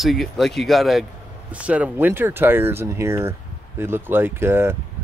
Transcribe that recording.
Like you got a set of winter tires in here. They look like.